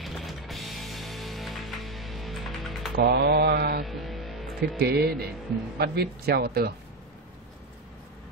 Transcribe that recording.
Có thiết kế để bắt vít treo vào tường.